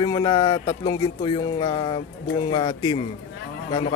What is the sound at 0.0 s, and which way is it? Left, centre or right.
Speech, centre.